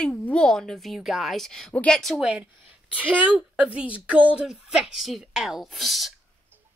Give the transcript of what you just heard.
One of you guys will get to win two of these golden festive elves.